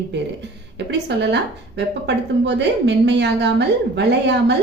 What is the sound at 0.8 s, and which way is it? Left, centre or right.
A woman's voice, right.